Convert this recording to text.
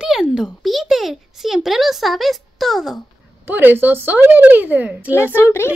Entiendo. Peter, siempre lo sabes todo. Por eso soy el líder. La sorpresa.